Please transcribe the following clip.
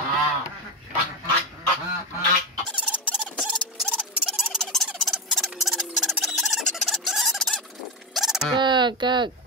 Kak.